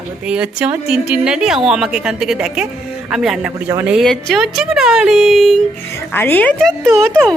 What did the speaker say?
এই হচ্ছে আমার টিনটিন নানি, ও আমাকে এখান থেকে দেখে আমি রান্না করি যখন। এই হচ্ছে হচ্ছে ডার্লিং, আর এই হচ্ছে তো।